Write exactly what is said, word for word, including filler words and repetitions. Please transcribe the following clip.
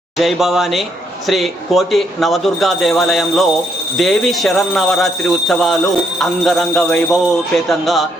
జై భవానీ. శ్రీ కోటి నవదుర్గా దేవాలయంలో దేవి శరన్నవరాత్రి ఉత్సవాలు అంగరంగ వైభవోపేతంగా.